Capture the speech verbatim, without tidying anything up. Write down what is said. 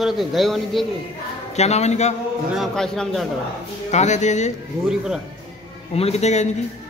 तो गए नहीं देख। क्या नाम है इनका? मेरा नाम काशीराम जाटव। कहाँ रहते हैं ये? घुघरीपुरा। उम्र कितने का है इनकी?